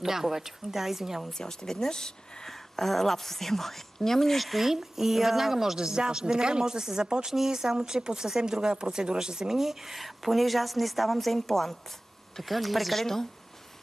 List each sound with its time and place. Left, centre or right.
0.0 s speech: centre
1.4 s speech: centre